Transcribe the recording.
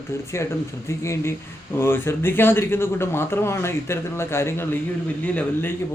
തീർച്ചയായിട്ടും ശ്രദ്ധിക്കാതിരിക്കുന്നത് കൊണ്ട് മാത്രമാണ് ഇത്തരത്തിലുള്ള കാര്യങ്ങൾ ഈ ഒരു വലിയ ലെവലിലേക്ക്.